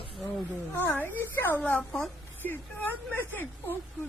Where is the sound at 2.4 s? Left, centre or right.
Left.